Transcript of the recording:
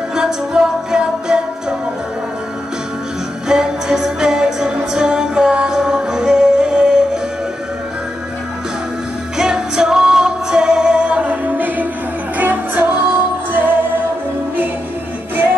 Not to walk out that door. He packed his bags and turned right away. Kept on telling me, kept on telling me.